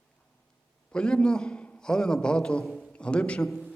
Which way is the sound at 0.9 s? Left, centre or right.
Centre.